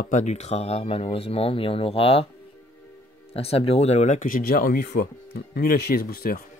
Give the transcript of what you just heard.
Pas d'ultra rare malheureusement, mais on aura un Sablaireau d'Alola que j'ai déjà en 8 fois. Nul à chier ce booster.